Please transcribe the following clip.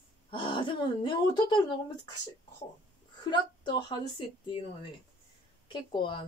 ああ、でもね、音取るのが難しい。こう、フラッと外せっていうのがね、結構。